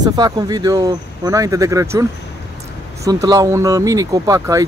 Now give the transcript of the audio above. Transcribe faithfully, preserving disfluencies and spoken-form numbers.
Să fac un video înainte de Crăciun. Sunt la un mini copac aici.